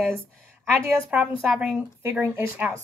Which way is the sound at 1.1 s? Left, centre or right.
Centre.